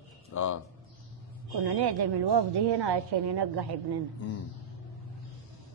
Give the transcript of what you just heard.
آه. كنا نعزم الوفد هنا عشان ينجح ابننا.